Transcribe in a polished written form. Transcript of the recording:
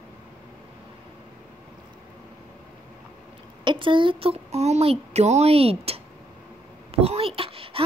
It's a little, oh my god. Why? How?